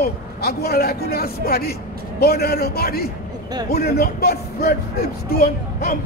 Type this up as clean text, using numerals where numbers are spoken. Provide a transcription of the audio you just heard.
I go on like una smaddy, but not nobody. Una not but Fred Flintstone and